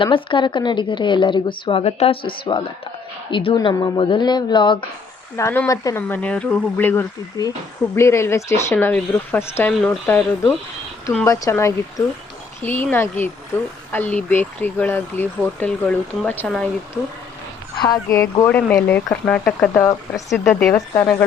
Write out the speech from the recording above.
ನಮಸ್ಕಾರ ಕನ್ನಡಿಗರೇ, ಎಲ್ಲರಿಗೂ ಸ್ವಾಗತ ಸುಸ್ವಾಗತ. ಇದು ನಮ್ಮ ಮೊದಲನೇ ವ್ಲಾಗ್. ನಾನು ಮತ್ತು ನಮ್ಮ ಮನೆಯವರು ಹುಬ್ಳಿಗೆ ಹೊರಟಿದ್ವಿ. ಹುಬ್ಳಿ ರೈಲ್ವೆ ಸ್ಟೇಷನ್ ನಾವಿಬ್ಬರು ಫಸ್ಟ್ ಟೈಮ್ ನೋಡ್ತಾ ಇರೋದು. ತುಂಬ ಚೆನ್ನಾಗಿತ್ತು, ಕ್ಲೀನಾಗಿ ಇತ್ತು. ಅಲ್ಲಿ ಬೇಕ್ರಿಗಳಾಗಲಿ ಹೋಟೆಲ್ಗಳು ತುಂಬ ಚೆನ್ನಾಗಿತ್ತು. ಹಾಗೆ ಗೋಡೆ ಮೇಲೆ ಕರ್ನಾಟಕದ ಪ್ರಸಿದ್ಧ ದೇವಸ್ಥಾನಗಳ.